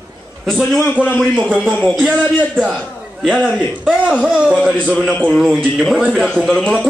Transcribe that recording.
Nsonyiwa, nkola mulimu gwo ng'omwogezi. Yalabye dda. Yalabye. Oho. Kwagaliza olunaku olulungi nnyo, mwekubira ku ngalo.